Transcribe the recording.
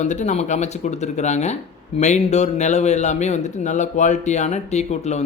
வந்துட்டு நமக்கு அமைச்சு கொடுத்துருக்குறாங்க. மெயின் டோர் நிலவு எல்லாமே வந்துட்டு நல்ல குவாலிட்டியான டீ கூட்டில்.